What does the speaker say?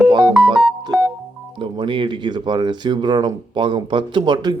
பாகம் 10 இந்த மணி அடிக்குது பாருங்கள். சிவபுராணம் பாகம் 10 மட்டும்.